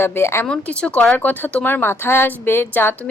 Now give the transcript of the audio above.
যাবে। এমন কিছু করার কথা তোমার মাথায় আসবে যা তুমি।